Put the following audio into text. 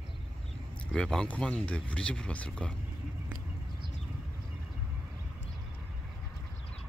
왜 많고 많은데 우리 집으로 왔을까?